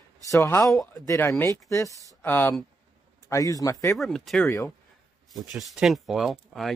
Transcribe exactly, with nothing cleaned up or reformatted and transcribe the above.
So how did I make this? Um, I used my favorite material, which is tinfoil. I